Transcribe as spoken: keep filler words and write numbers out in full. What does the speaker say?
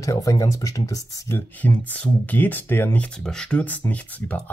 Auf ein ganz bestimmtes Ziel hinzugeht, der nichts überstürzt, nichts über